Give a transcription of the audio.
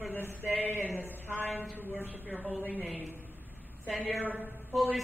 For this day and this time to worship your holy name. Send your Holy